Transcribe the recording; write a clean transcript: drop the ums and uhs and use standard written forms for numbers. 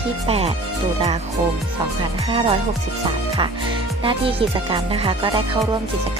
ที่ 8 ตุลาคม 2563 ค่ะ หน้าที่กิจกรรมนะคะ ก็ได้เข้าร่วมกิจกรรม